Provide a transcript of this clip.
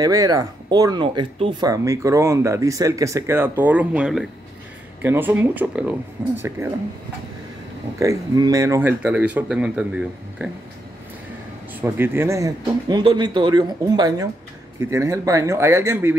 Nevera, horno, estufa, microondas. Dice el que se queda todos los muebles, que no son muchos, pero se quedan. Ok, menos el televisor, tengo entendido. Ok. So aquí tienes esto, un dormitorio, un baño. Aquí tienes el baño. Hay alguien viviendo.